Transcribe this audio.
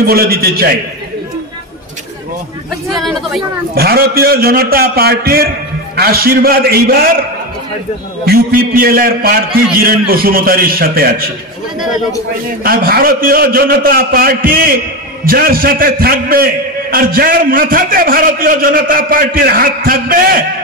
বলে দিতে চাই, ভারতীয় জনতা পার্টির আশীর্বাদ এইবার ইউপিপিএল এর প্রার্থী জিরেন বসুমতারির সাথে আছে। আর ভারতীয় জনতা পার্টি যার সাথে থাকবে আর যার মাথাতে ভারতীয় জনতা পার্টির হাত থাকবে,